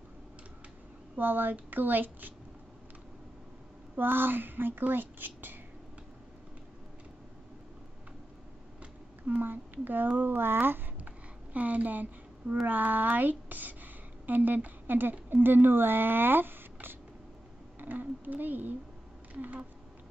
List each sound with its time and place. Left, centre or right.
1.1 s speech: right
3.9 s speech: right
9.4 s speech: right
11.5 s a woman's voice: right